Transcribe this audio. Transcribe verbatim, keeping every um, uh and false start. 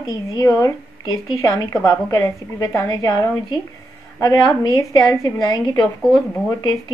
Easy और tasty Shami कबाबों का recipe बताने जा रहा हूँ जी। अगर आप मेरे स्टाइल से बनाएंगे तो ऑफ कोर्स बहुत टेस्टी।